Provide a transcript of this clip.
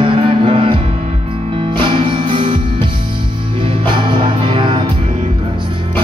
Дорогой инопланетный гость.